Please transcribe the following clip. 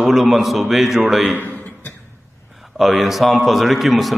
منصوبې جوړوي او انسان په زړه کې.